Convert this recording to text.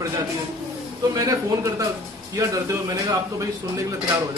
पड़ जाती है। तो मैंने फ़ोन करता किया डरते हुए, मैंने कहा आप तो भाई सुनने के लिए तैयार हो।